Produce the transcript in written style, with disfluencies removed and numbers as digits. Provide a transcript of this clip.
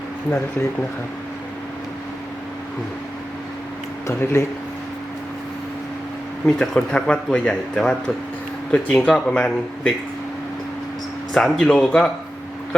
หน้าเล็กๆนะครับ ตัวเล็กๆ มีแต่คนทักว่าตัวใหญ่ แต่ว่าตัวจริงก็ประมาณเด็ก 3 กิโลก็